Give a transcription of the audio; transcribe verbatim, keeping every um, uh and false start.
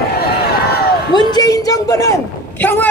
문재인 정부는 평화.